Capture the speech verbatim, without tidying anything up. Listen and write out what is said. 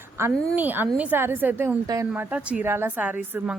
అన్ని అన్ని శారీస్ అయితే ఉంటాయన్నమాట. చీరాల శారీస్.